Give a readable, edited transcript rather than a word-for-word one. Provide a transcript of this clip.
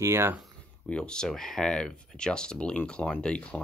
Here we also have adjustable incline decline.